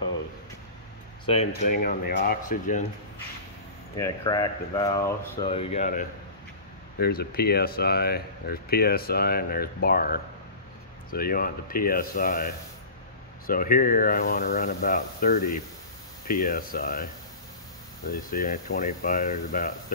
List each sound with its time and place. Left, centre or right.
1.2 s speech: left
1.8 s speech: left
3.9 s speech: centre; by 12.4 s left
13.5 s speech: left